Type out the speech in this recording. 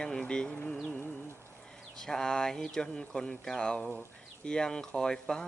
ยงดิน ชายจนคนเก่ายังคอยเฝ้า